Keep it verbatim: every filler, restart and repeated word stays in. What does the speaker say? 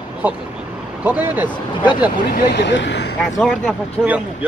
خب کاکا یونس، بیا تلفنی، بیا اینجا، بیا. هزار دفعه چرا؟ بیا.